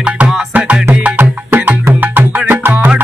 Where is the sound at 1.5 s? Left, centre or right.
Right.